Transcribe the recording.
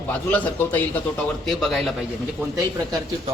बाजूला सरकवता येईल का तो टॉवर, ते बघायला पाहिजे. म्हणजे कोणत्याही प्रकारची.